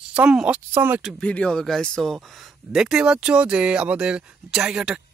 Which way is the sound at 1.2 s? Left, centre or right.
Left.